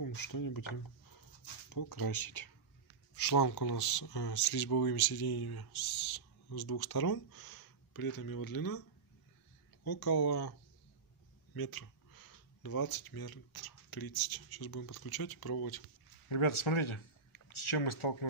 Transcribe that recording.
Что-нибудь им покрасить. Шланг у нас с резьбовыми соединениями с двух сторон. При этом его длина около метра 20, метр 30. Сейчас будем подключать и пробовать. Ребята, смотрите, с чем мы столкнулись.